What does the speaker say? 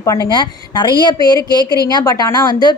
பண்ணுங்கள். நிறைய பேர் கேட்குறீங்க, பட் ஆனால் வந்து.